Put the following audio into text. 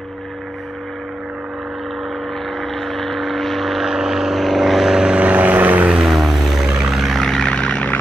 (no speech)